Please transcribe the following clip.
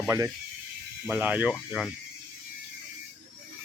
Balik. Malayo. Yun.